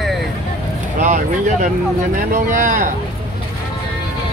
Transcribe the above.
Rồi nguyên gia đình nhìn em luôn nha.